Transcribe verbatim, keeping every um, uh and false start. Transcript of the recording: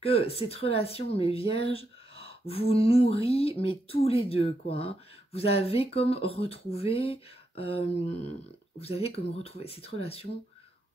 Que cette relation, mes vierges, vous nourrit, mais tous les deux, quoi. Hein. Vous avez comme retrouvé, euh, vous avez comme retrouvé cette relation.